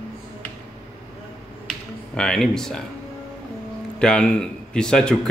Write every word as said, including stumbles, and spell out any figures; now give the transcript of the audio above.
Nah, ini bisa. Dan bisa juga.